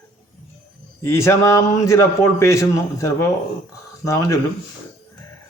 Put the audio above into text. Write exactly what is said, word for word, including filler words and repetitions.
ഈശനാമം ചിലപ്പോൾ പേശുന്നു, ചിലപ്പോൾ നാമം ചൊല്ലും.